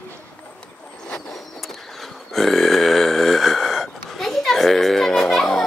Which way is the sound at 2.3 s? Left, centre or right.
Centre.